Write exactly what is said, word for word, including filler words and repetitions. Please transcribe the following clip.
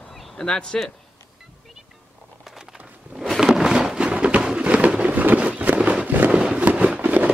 And that's it.